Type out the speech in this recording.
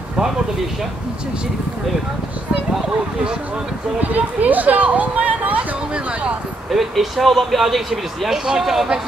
Var mı orada bir eşya? Evet. Ha, o okey var. Ama kızlara gelebilir. Eşya olmayan ağaç. Eşya olmayan ağaca. Evet, eşya olan bir ağaca geçebilirsin. Yani şu anki ağaç.